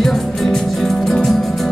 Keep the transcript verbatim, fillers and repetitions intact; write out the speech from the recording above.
Если